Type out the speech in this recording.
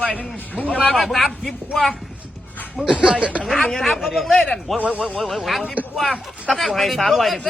100 มึงอย่ามา 30 กว่า มึงไป ถามเขาเบิ่งเลยนั่น โอ้ย โอ้ย โอ้ย โอ้ย โอ้ย 30 กว่า ถ้ากูให้ 300 เนี่ย